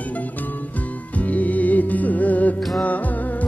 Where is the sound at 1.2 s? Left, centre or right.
Left.